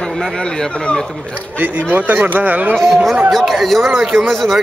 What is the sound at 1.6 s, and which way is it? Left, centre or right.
Speech, right.